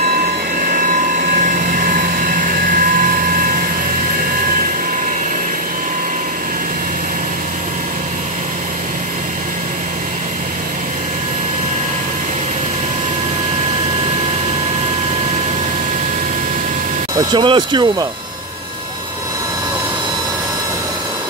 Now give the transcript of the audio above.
Facciamo la schiuma!